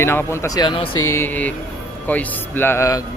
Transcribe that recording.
Nakapunta si ano, si Kois Vlog.